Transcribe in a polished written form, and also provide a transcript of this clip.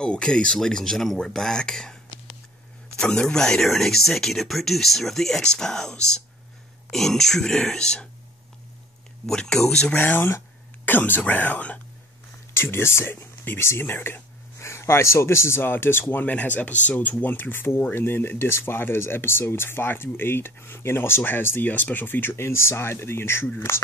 Okay, so ladies and gentlemen, we're back. From the writer and executive producer of The X-Files, Intruders. What goes around, comes around. 2-disc set, BBC America. All right, so this is disc 1, man, has episodes 1 through 4, and then disc 5 has episodes 5 through 8, and also has the special feature Inside the Intruders.